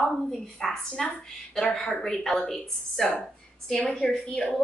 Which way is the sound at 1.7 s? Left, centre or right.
Centre.